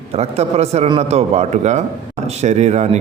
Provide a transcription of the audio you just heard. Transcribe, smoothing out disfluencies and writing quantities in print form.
రక్త ప్రసరణతో పాటుగా శరీరానికి.